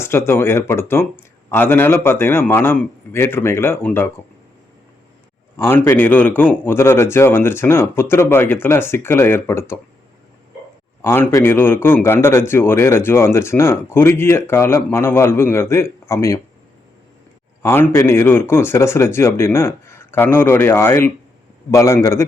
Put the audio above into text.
நஷ்டத்தை ஏற்படுத்தும். அதனால் பார்த்தீங்கன்னா மனம் வேற்றுமைகளை உண்டாக்கும். ஆண் பெண் இருவருக்கும் உதர ரஜ்ஜா வந்துருச்சுன்னா புத்திர பாக்கியத்தில் சிக்கலை ஏற்படுத்தும். ஆண் பெண் இருவருக்கும் கண்ட ரஜ்ஜு ஒரே ரஜ்ஜுவாக வந்துருச்சுன்னா குறுகிய கால மனவாழ்வுங்கிறது அமையும். ஆண் பெண் இருவருக்கும் சிரசு ரஜ்ஜு அப்படின்னா கணவருடைய ஆயுள் பலங்கிறது.